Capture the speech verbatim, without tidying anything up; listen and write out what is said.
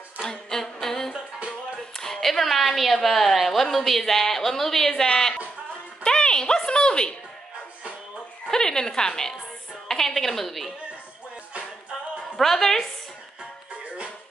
Uh, uh, uh. It reminds me of, uh, what movie is that? What movie is that? Dang, what's the movie? Put it in the comments. I can't think of the movie. Brothers?